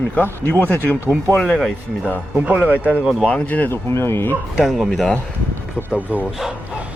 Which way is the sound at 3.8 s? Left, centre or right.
Left.